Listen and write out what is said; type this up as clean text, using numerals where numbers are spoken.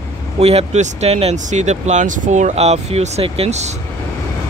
We have to stand and see the plants for a few seconds.